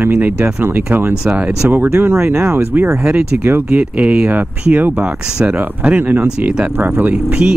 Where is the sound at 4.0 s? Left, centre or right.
Right.